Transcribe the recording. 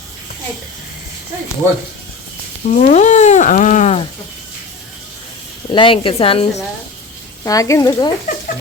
లే ఇంకా సన్ నాకెందుకు?